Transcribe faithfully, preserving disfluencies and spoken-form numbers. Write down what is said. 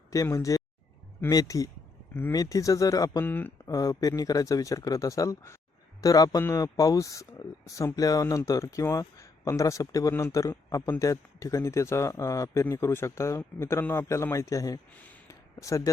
ते म्हणजे मेथी. मेथीचं जर आपण पेरणी करायचा विचार करत असाल तर आपण पाऊस संपल्यानंतर किंवा पंधरा सप्टेंबरनंतर आपण त्या ठिकाणी त्याचा पेरणी करू शकता. मित्रांनो, आपल्याला माहिती आहे सध्या.